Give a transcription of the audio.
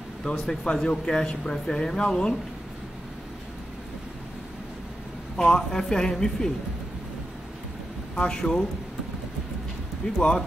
Então você tem que fazer o cast para FRM aluno, O FRM filho. Achou igual.